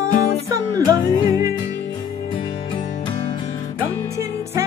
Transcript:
心裏。今天請。